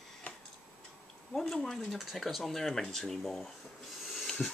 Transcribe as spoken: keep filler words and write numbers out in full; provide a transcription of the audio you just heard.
Wonder why they never take us on their adventures anymore.